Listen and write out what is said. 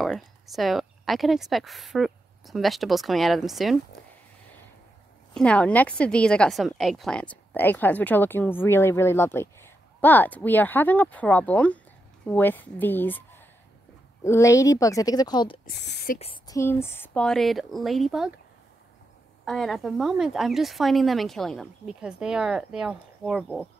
So I can expect fruit, some vegetables coming out of them soon. Now, next to these, I got some eggplants. The eggplants, which are looking really, really lovely. But we are having a problem with these ladybugs. I think they're called 16 spotted ladybug. And at the moment, I'm just finding them and killing them because they are horrible.